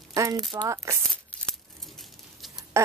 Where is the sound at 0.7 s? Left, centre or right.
Right.